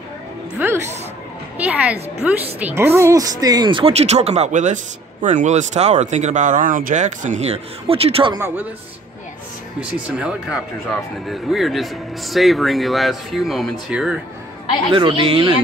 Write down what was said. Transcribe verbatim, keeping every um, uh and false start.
Bruce, he has Bruce stings. Bruce stings. What you talking about, Willis? We're in Willis Tower thinking about Arnold Jackson here. What you talking about, Willis? Yes. We see some helicopters off in the distance. We are just savoring the last few moments here. I, I Little Dean and